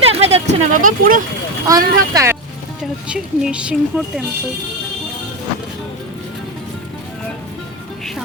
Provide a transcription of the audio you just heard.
দেখা যাচ্ছে না বাবা, পুরো অন্ধকার। এটা হচ্ছে নৃসিংহ টেম্পল।